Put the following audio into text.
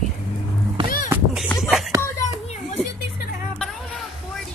Dude, if I fall down here, what do you think's gonna happen? I don't wanna record.